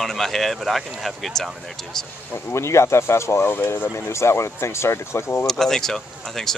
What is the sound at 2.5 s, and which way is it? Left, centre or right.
Speech, left.